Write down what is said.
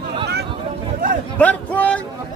Bir qo'y.